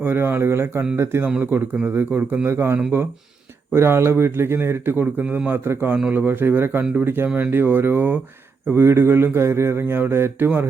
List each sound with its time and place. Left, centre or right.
0.0 s speech: right
1.4 s speech: right
3.8 s speech: right